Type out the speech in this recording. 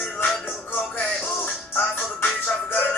Love do cocaine, ooh. I fuck a bitch, I forgot.